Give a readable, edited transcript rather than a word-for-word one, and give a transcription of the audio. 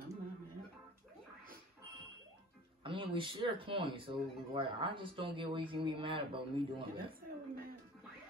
I'm not mad. I mean, we share coins, so like, I just don't get why you can be mad about me doing that. Did I say I was mad?